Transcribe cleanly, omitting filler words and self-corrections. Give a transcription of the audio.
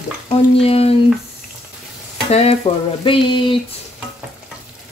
The onions, stir for a bit.